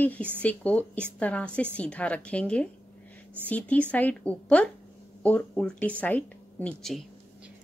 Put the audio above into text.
हिस्से को इस तरह से सीधा रखेंगे, सीधी साइड ऊपर और उल्टी साइड नीचे।